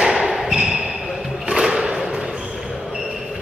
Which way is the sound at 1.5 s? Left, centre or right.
Centre.